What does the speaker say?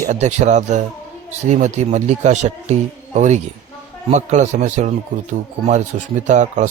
ಅಧ್ಯಕ್ಷರಾದ ಶ್ರೀಮತಿ ಮಲ್ಲಿಕಾ ಶೆಟ್ಟಿ ಅವರಿಗೆ ಮಕ್ಕಳ ಸಮಸ್ಯೆಗಳನ್ನು ಕುರಿತು ಕುಮಾರಿ ಸುಷ್ಮಿತಾ.